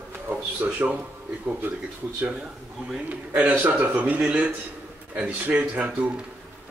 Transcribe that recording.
Op het station, ik hoop dat ik het goed zeg. En daar zat een familielid en die schreeuwt hem toe.